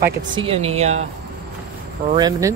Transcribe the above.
I could see any remnants.